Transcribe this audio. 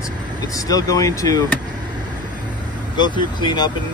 It's still going to go through cleanup and